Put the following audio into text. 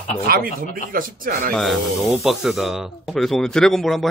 감히 덤비기가 쉽지 않아, 이거. 아, 너무 빡세다. 그래서 오늘 드래곤볼 한번.